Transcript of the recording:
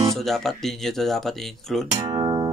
So dapat din nyo to dapat i-include.